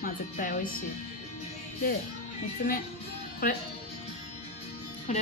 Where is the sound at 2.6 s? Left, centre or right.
Left.